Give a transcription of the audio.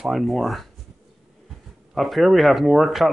Find more. Up here we have more.